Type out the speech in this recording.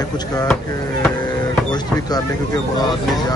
कुछ कहा कि गोश्त भी कर लें क्योंकि आदमी।